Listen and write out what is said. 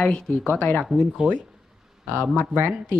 Thì có tay đặc nguyên khối. Mặt vén thì.